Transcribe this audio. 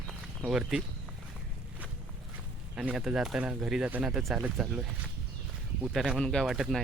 वरती. आणि आता जाताना, घरी जाताना आता चालत चाललो आहे. उतारा म्हणून काय वाटत नाही.